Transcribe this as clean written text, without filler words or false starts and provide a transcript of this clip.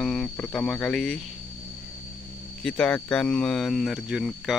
Pertama kali kita akan menerjunkan.